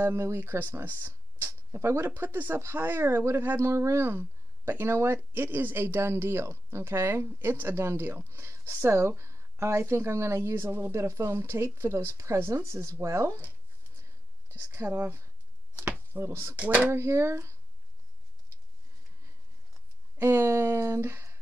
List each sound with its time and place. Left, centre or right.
0.0 s speech: right
14.5 s speech: right
15.7 s a sound: right
16.3 s speech: right
16.5 s speech: right
16.9 s speech: right
20.2 s speech: right